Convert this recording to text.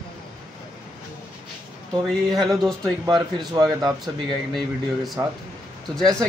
तो भाई हेलो दोस्तों, एक बार फिर स्वागत है आप सभी का एक नई वीडियो के साथ। तो जैसा